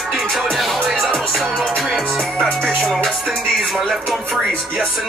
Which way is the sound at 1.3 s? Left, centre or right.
Centre.